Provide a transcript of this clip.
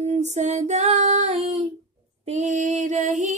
सदाएं दे रही।